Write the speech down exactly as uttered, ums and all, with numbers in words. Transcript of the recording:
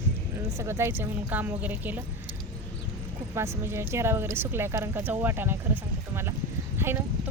अं, सगळं जायचं म्हणून काम वगैरे केलं. खूप असं म्हणजे चेहरा वगैरे सुकलाय, कारण का जाऊ वाटा नाही, खरं सांगते तुम्हाला, आहे ना.